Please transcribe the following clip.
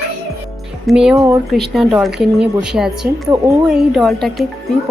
মেয়েও ওর কৃষ্ণা ডলকে নিয়ে বসে আছে। তো ও এই ডলটাকে খুবই